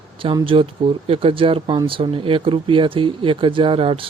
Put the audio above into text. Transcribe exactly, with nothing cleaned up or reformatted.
જામજોધપુર એક હજાર પાંચસો ને એક રૂપિયાથી એક હજાર આઠસો.